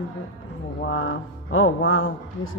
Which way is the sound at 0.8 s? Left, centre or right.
Left.